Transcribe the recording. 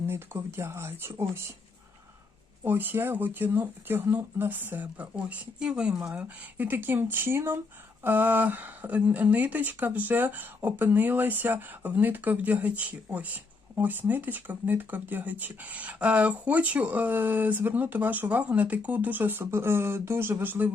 Нитковдягач. Ось. Ось я його тягну на себе. Ось, і виймаю. І таким чином ниточка вже опинилася в нитковдягачі. Ось. Ось ниточка в нитковдягачі. Хочу звернути вашу увагу на таку дуже важливу.